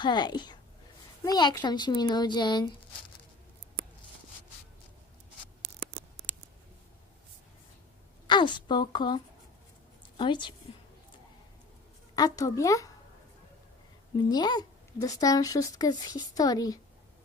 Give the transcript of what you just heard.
Hej. No jak tam ci minął dzień? A spoko. Oj. A tobie? Mnie? Dostałem szóstkę z historii.